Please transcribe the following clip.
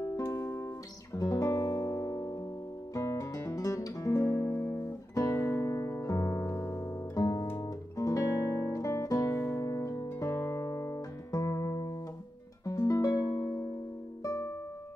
(no speech)